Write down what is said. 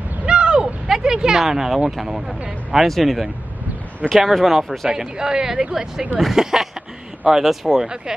No! That didn't count. No, no, that won't count. That won't count. Okay. I didn't see anything. The cameras went off for a second. Thank you. Oh yeah, they glitched. They glitched. All right, that's 4. Okay.